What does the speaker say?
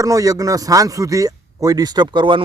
નો યજ્ઞ સાંજ સુધી કોઈ ડિસ્ટર્બ કરવાનું.